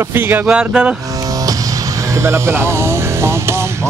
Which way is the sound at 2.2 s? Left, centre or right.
Right.